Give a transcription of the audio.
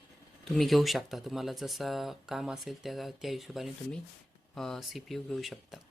तुम्ही घेऊ शकता. तुम्हाला जसं काम असेल त्या त्या हिशोबाने तुम्ही CPU घेऊ शकता.